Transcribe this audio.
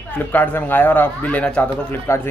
फ्लिपकार्ट से मंगाया और आप भी लेना चाहते हो तो फ्लिपकार्ट से।